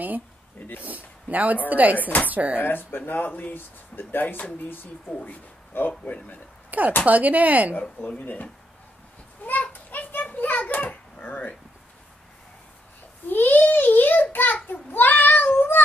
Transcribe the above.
It is. Now it's the Dyson's turn. Last but not least, the Dyson DC40. Oh, wait a minute. Gotta plug it in. Gotta plug it in. No, it's the plugger. All right. You got the wrong one.